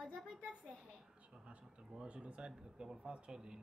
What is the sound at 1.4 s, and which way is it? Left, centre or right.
Speech, right.